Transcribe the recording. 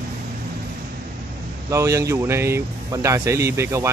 เรายังอยู่ในบันดาเสรีเบกาวัน